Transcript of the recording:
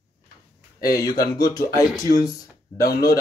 Hey, you can go to iTunes, download.